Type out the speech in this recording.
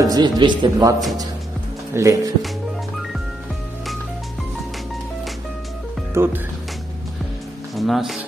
Здесь 220 лет. Тут у нас